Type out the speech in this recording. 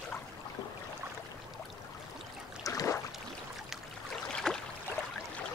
(no speech)